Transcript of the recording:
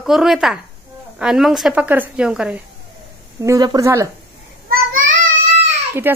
करून येता आणि मग स्वयंपाक कर, जेवण करायला. निवदापूर झालं. किती?